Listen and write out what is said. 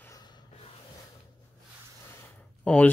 Always